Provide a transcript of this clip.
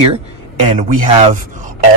Here, and we have all.